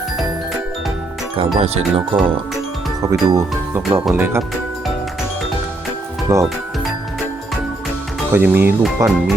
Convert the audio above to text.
กราบไหว้เสร็จแล้วก็เข้าไปดูรอบๆกันเลยครับ รอบ ก็จะมีรูปปั้นมี